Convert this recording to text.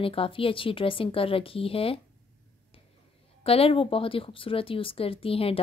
काफ़ी अच्छी ड्रेसिंग कर रखी है। कलर वो बहुत ही खूबसूरत यूज़ करती हैं।